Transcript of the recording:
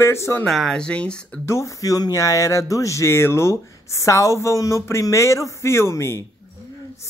Personagens do filme A Era do Gelo salvam no primeiro filme?